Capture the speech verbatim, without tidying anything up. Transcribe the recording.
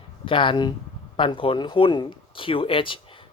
การปันผลหุ้น คิว เอช